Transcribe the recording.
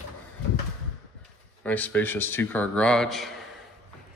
Nice spacious two-car garage.